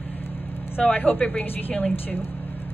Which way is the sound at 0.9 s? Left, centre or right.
Left.